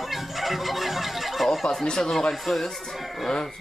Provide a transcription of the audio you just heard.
Aber aufpassen, nicht, dass er noch einen frisst. Ja,